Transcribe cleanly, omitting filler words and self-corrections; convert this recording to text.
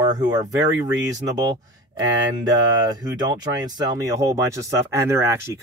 Who are very reasonable and who don't try and sell me a whole bunch of stuff, and they're actually